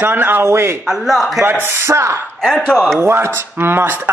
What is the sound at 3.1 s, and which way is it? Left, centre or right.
Speech, right.